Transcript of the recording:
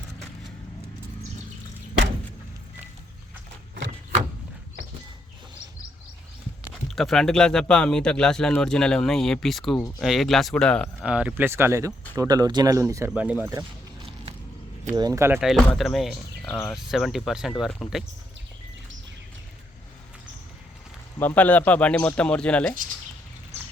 ఇంకా front glass తప్ప మిగతా గ్లాసులన్నీ ఒరిజినల్ ఉన్నాయి. ఏ పీస్కు ఏ గ్లాస్ కూడా రిప్లేస్ కాలేదు. టోటల్ ఒరిజినల్ ఉంది సార్ బండి మాత్రం. ఇవి వెనకాల టైర్లు మాత్రమే 70% వరకు ఉంటాయి. బంపర్లు తప్ప బండి మొత్తం ఒరిజినలే.